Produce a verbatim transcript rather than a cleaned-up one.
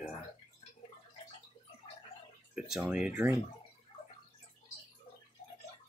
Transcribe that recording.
Uh, it's only a dream.